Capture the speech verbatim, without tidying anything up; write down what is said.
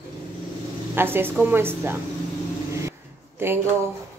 Así es como está. Tengo